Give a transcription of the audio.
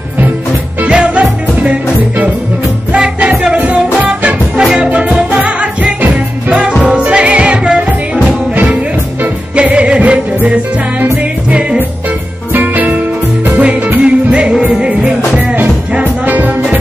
Gallup, New Mexico, Flagstaff, Arizona, Oklahoma, Kingman, Barstow, San Bernardino, you get hip to this timely tip. When you make that California.